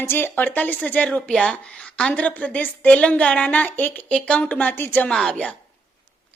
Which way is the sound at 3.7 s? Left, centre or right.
Left.